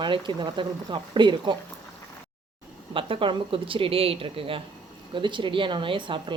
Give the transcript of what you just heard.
மழைக்கு இந்த வத்த குழம்புக்கு அப்படி இருக்கும். வத்த குழம்பு கொதிச்சு ரெடி ஆகிட்டு இருக்குங்க. கொதிச்சு ரெடி ஆனோடனே சாப்பிட்றலாம்.